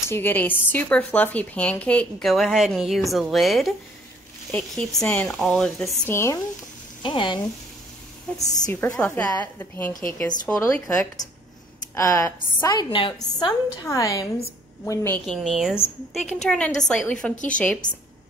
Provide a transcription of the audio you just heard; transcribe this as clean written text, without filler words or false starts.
So you get a super fluffy pancake. Go ahead and use a lid. It keeps in all of the steam and it's super fluffy. Now that the pancake is totally cooked. Side note, sometimes when making these, they can turn into slightly funky shapes.